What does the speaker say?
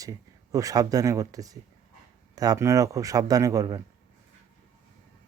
খুব সাবধানে করতেছি, তাই আপনারা খুব সাবধানে করবেন।